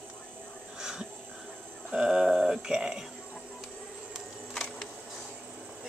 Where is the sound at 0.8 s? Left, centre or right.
Centre.